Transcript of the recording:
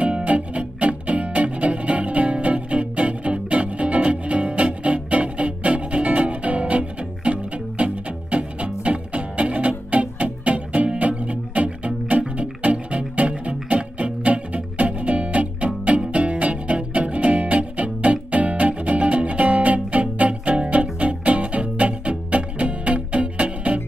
(no speech)